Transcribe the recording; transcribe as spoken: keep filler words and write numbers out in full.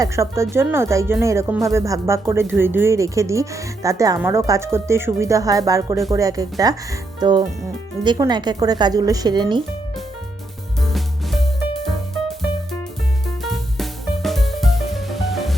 এক সপ্তাহের জন্য, তাই জন্য এরকমভাবে ভাগ ভাগ করে ধুয়ে ধুয়ে রেখে দিই, তাতে আমারও কাজ করতে সুবিধা হয় বার করে করে এক একটা। তো দেখুন এক এক করে কাজগুলো সেরে নিই।